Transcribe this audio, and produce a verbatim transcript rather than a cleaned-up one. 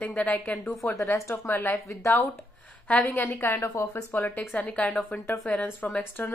That I can do for the rest of my life without having any kind of office politics, any kind of interference from external.